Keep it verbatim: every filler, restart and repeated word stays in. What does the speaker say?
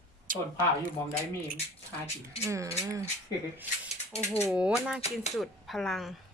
ต้นผ้าอยู่หมองใดมีหากิน อืม โอ้โห น่ากินสุดพลัง